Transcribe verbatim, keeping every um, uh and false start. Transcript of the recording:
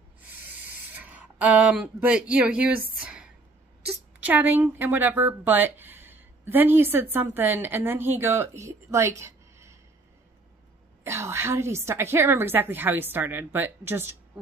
Um, but, you know, he was just chatting and whatever, but then he said something, and then he go, he, like, oh, how did he start? I can't remember exactly how he started, but just